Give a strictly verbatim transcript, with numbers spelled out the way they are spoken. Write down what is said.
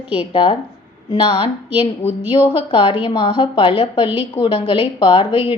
கேட்டார். நான் என் உத்தியோக காரியமாகப் பல பள்ளிக்கூடங்களைப் பார்வையிட.